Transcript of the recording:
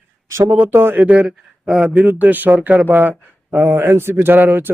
সম্ভবত এদের বিরুদ্ধে সরকার বা এনসিপি যারা রয়েছে।